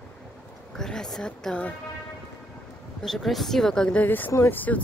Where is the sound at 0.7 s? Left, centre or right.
Centre.